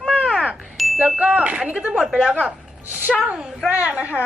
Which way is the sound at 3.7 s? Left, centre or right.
Right.